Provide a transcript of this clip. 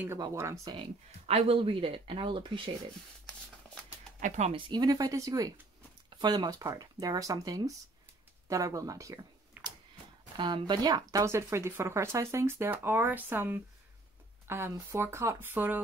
Think about what I'm saying. I will read it and I will appreciate it. I promise, even if I disagree. For the most part, there are some things that I will not hear. But yeah, that was it for the photocard size things. There are some 4-card photo.